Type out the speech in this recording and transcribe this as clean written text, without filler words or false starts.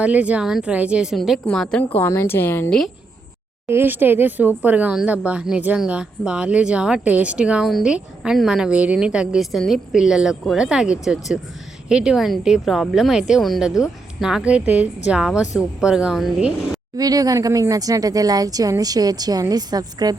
Barley జావాని try చేసి ఉంటే మాత్రం కామెంట్ చేయండి. టేస్ట్ అయితే సూపర్గా ఉంది అబ్బా, నిజంగా బార్లీ జావా టేస్ట్గా ఉంది అండ్ మన వేడిని తగ్గిస్తుంది, పిల్లలకు కూడా తాగించవచ్చు, ఎటువంటి ప్రాబ్లం అయితే ఉండదు. నాకైతే జావా సూపర్గా ఉంది. వీడియో కనుక మీకు నచ్చినట్టయితే లైక్ చేయండి, షేర్ చేయండి, సబ్స్క్రైబ్.